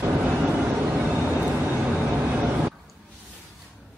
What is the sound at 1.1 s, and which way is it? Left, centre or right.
Vehicle, right.